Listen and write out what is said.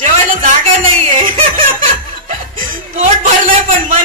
जेवायला जागा नाहीये. पोट भरलंय पण मन.